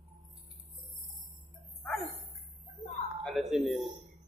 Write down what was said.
Ada sini.